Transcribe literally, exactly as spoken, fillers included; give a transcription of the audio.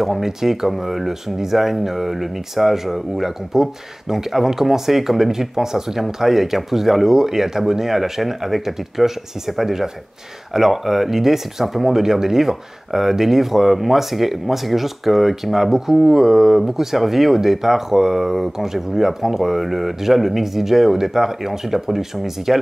Métiers comme le sound design, le mixage ou la compo. Donc avant de commencer, comme d'habitude, pense à soutenir mon travail avec un pouce vers le haut et à t'abonner à la chaîne avec la petite cloche si c'est pas déjà fait. Alors euh, l'idée, c'est tout simplement de lire des livres. Euh, des livres, euh, moi c'est moi c'est quelque chose que, qui m'a beaucoup, euh, beaucoup servi au départ euh, quand j'ai voulu apprendre le, déjà le mix D J au départ et ensuite la production musicale.